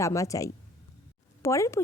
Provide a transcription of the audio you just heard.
চাই। পরের।